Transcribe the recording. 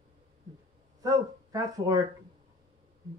So, fast forward.